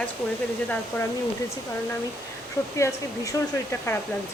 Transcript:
কাজ করে ফেলেছে, তারপর আমি উঠেছি, কারণ আমি সত্যি আজকে ভীষণ শরীরটা খারাপ লাগছে।